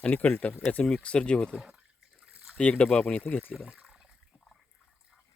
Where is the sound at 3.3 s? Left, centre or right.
Left.